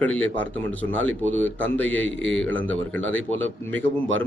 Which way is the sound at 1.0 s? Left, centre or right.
Right.